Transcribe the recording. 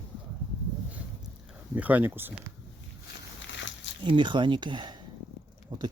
Механікуси. І механіки.